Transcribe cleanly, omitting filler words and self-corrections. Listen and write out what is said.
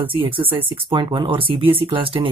Exercise 6.1 or CBSE class 10.